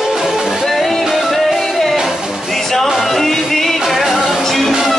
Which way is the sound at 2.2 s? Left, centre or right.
Centre.